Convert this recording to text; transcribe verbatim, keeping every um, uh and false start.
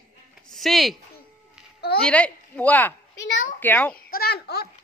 Si. Gì đấy? Búa à? Kéo.